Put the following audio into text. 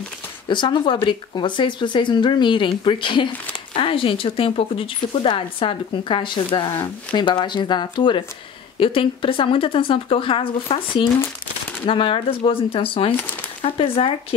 Eu só não vou abrir com vocês pra vocês não dormirem, porque... Ai, gente, eu tenho um pouco de dificuldade, sabe? Com caixas com embalagens da Natura. Eu tenho que prestar muita atenção porque eu rasgo facinho, na maior das boas intenções. Apesar que